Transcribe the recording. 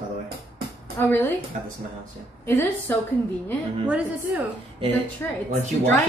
By the way. Oh, really? I have this in my house, yeah. Isn't it so convenient? Mm-hmm. What does it do? The tray. Once you wash